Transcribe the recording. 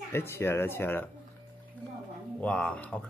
哎，起来了，起来了！哇，好可。